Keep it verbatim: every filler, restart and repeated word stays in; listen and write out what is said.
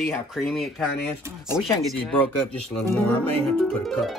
See how creamy it kind of is? Oh, I wish I can get these broke up just a little more. I may have to put a cup.